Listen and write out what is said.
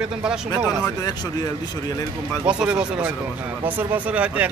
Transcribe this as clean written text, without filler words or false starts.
বেতন বাড়ার সম্ভাবনা আছে। বেতন হয়তো 100 রিয়াল 200 রিয়াল এরকম বছরে বছরে হয়তো, হ্যাঁ, বছর বছরে হয়তো।